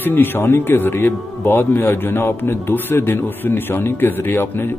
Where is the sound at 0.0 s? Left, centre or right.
Left.